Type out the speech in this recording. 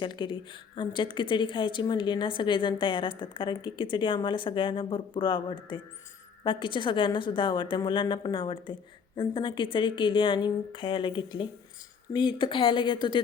केली. आमच्यात खिचडी खायची म्हणली ना सगळेजण तयार असतात, कारण की खिचडी आम्हाला सगळ्यांना भरपूर आवडते. बाकीच्या सगळ्यांनासुद्धा आवडते, मुलांना पण आवडते. नंतर ना खिचडी केली आणि खायला घेतली. मी इथं खायला घेत होते.